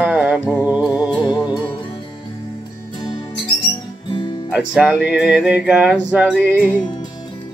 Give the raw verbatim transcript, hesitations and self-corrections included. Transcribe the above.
Al salire de casa di.